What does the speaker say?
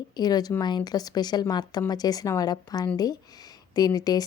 ఈరోజు మా ఇంట్లో స్పెషల్ మా అత్తమ్మ చేసిన వడప్ప అండి. దీని టేస్ట్.